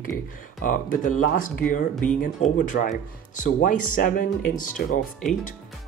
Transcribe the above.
With the last gear being an overdrive. So why 7 instead of 8?